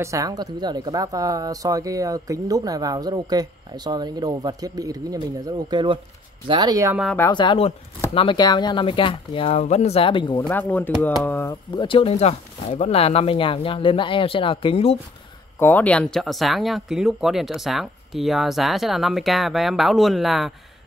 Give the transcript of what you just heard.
Sáng các thứ ra để các bác soi cái kính lúp này vào rất ok. Đấy, soi vào những cái đồ vật thiết bị thứ nhà mình là rất ok luôn. Giá thì em báo giá luôn 50k nhá, 50k thì vẫn giá bình ổn các bác luôn từ bữa trước đến giờ. Đấy, vẫn là 50.000 nhá. Lên mã em sẽ là kính lúp có đèn trợ sáng nhá, kính lúp có đèn trợ sáng thì giá sẽ là 50k và em báo luôn là.